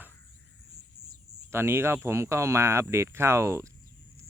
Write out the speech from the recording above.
ตอนนี้ก็ผมก็มาอัปเดตข้าว